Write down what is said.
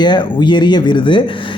உயரிய விருது.